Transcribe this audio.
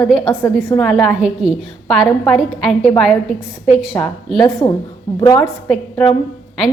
असं दिसून आलं आहे की पारंपरिक अँटीबायोटिक्सपेक्षा लसूण ब्रॉड स्पेक्ट्रम.